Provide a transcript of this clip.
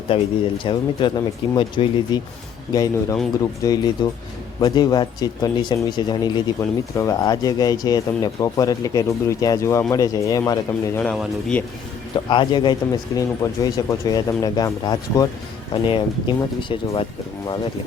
બતાવી દીધેલ છે. હવે મિત્રો, તમે કિંમત જોઈ લીધી, ગાયનું રંગરૂપ જોઈ લીધું, બધી વાતચીત કન્ડિશન વિશે જાણી લીધી. પણ મિત્રો, હવે આ જે ગાય છે એ તમને પ્રોપર એટલે કે રૂબરૂ ક્યાં જોવા મળે છે એ મારે તમને જણાવવાનું રહે. તો આ જે ગાય તમે સ્ક્રીન ઉપર જોઈ શકો છો એ તમને ગામ રાજકોટ અને કિંમત વિશે જો વાત કરવામાં આવે એટલે.